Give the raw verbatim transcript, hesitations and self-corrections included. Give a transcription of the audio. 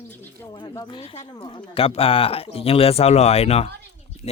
กับอ่ายังเหลือสาวลอยเนาะ